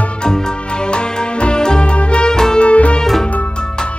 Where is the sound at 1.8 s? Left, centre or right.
Left.